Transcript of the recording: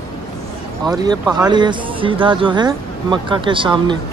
और ये पहाड़ी है सीधा जो है मक्का के सामने।